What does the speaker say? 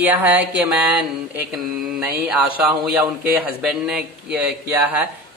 किया है कि मैं एक नई आशा हूँ, या उनके हस्बैंड ने किया है।